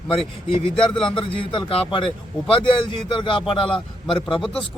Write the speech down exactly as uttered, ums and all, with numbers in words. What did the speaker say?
మరి ఈ విద్యార్థులందరి జీవితాలు కాపాడే ఉపాధ్యాయుల జీవితాలు కాపాడాలా? మరి ప్రభుత్వ స్కూల్.